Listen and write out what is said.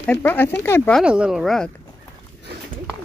I think I brought a little rug.